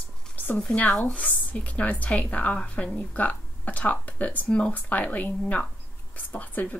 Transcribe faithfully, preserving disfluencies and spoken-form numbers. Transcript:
something else, you can always take that off and you've got a top that's most likely not splattered with.